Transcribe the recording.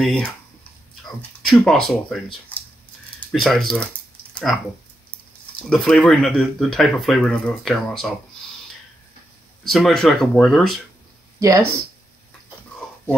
Me of two possible things besides the apple. The flavoring, the type of flavoring of the caramel itself. Similar to like a Werther's. Yes. Or